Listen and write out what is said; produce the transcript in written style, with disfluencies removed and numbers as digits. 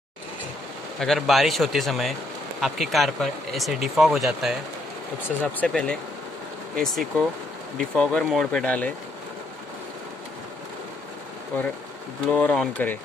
अगर बारिश होते समय आपकी कार पर ऐसे डिफॉग हो जाता है तो सबसे पहले एसी को डिफॉगर मोड पे डालें और ब्लोअर ऑन करें।